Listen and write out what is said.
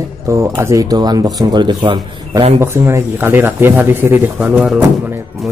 তো আজি এইটো আনবক্সিং কৰি দেখুৱাম। মানে আনবক্সিং মানে কি, কালি ৰাতিয়ে ফালি চিৰি দেখুৱালোঁ আৰু মানে মই।